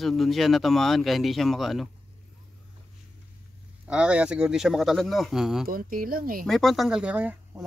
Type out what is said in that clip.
So doon siya natamaan kaya hindi siya makaano. Ah, kaya siguro di siya makatalon, no? Konti lang eh. May pantanggal kaya? Wala.